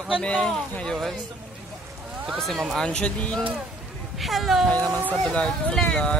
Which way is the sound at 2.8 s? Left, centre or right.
Left.